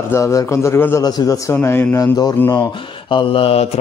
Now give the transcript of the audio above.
Per quanto riguarda la situazione intorno al